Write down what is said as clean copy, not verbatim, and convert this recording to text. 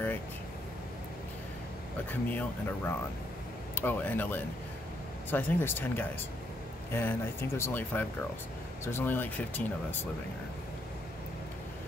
Eric, a Camille, and a Ron. Oh, and a Lynn. So I think there's 10 guys. And I think there's only 5 girls. So there's only like 15 of us living here.